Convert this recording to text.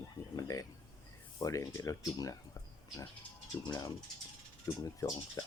เนี่ยมันแดง พอแดงเสร็จเราจุ่มน้ำครับนะจุ่มน้ำ จุ่มหนึ่งสองสาม